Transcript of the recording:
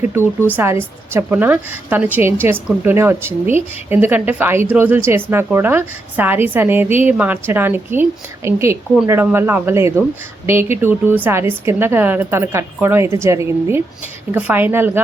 2 2 శారీస్ చొప్పున తను చేంజ్ చేసుకుంటూనే వచ్చింది. ఎందుకంటే 5 రోజులు చేసినా కూడా శారీస్ అనేది మార్చడానికి ఇంకా ఎక్కువ ఉండడం వల్ల అవ్వలేదు. డేకి 2 2 శారీస్ కింద తను కట్టుకోవడం అయితే జరిగింది. ఇంకా ఫైనల్గా.